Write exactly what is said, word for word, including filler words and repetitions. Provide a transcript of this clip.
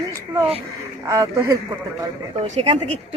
জিনিসগুলো আহ, তো হেল্প করতে পারবে। তো সেখান থেকে একটু।